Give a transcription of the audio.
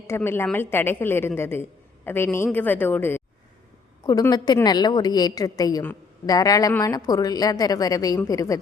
இல்லாமல் தடைகள் இருந்தது. அவை நீங்குவதோடு குடும்பத்தில் நல்ல ஒரு ஏற்றத்தையும் தாராளமான பொருளாதார வரவையும் பெறுவது.